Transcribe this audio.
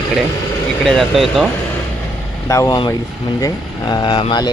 इकडे इकडे जातोय तो 10वा मैल म्हणजे माले.